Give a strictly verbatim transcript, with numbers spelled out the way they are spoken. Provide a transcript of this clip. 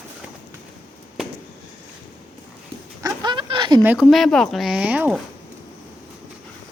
เห็นไหมคุณแม่บอกแล้ว